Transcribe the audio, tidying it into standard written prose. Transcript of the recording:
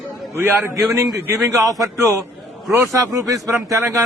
We are giving offer to crores of rupees from Telangana.